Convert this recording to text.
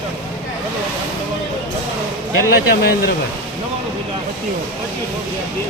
કેટલા છે મહેન્દ્રભાઈ? 25. 25.